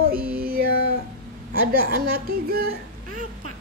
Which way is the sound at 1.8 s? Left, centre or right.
Right.